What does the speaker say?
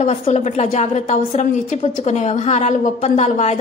వస్తువుల పట్ల జాగ్రత్త అవసరం. ఇచ్చిపుచ్చుకునే వ్యవహారాలు, ఒప్పందాలు వాయిదా.